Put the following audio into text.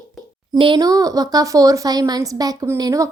నేను ఒక 4-5 months back నేను ఒక